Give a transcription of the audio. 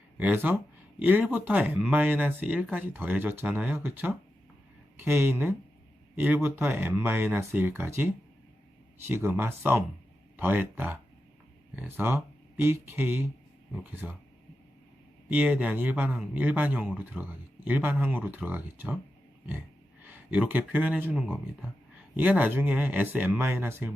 그래서 1부터 n-1까지 더해졌잖아요. 그쵸? K는 1부터 n-1까지 시그마 sum 더했다. 그래서 BK 이렇게 해서 B에 대한 일반항으로 들어가겠죠. 예. 이렇게 표현해 주는 겁니다. 이게 나중에 Sn-1.